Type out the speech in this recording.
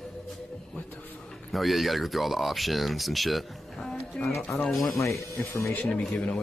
What the fuck? Oh yeah, you gotta go through all the options and shit. I don't want my information to be given away.